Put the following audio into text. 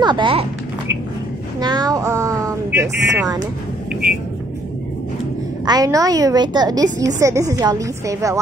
Not bad. Now, this one. I know you rated this, you said this is your least favorite one.